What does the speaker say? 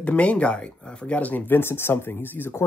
The main guy, I forgot his name, Vincent something. He's a